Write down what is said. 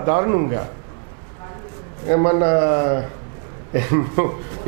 దారుణంగా మొన్న.